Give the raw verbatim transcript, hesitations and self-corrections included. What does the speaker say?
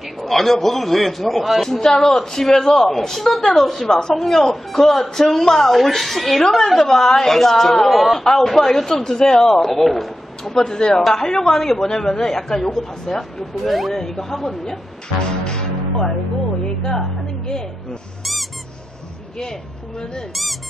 아니야, 벗어도 돼. 괜찮아. 상관없어. 진짜로 집에서 어. 시도 때도 없이 막 성룡 그거 정말 오씨 이러면서 막 얘가. 진짜로? 아, 오빠 이거 좀 드세요. 어, 먹어. 오빠 드세요. 하려고 하는 게 뭐냐면은 약간 요거 봤어요? 이거 보면은 이거 하거든요? 이거 알고 얘가 하는 게 응. 이게 보면은.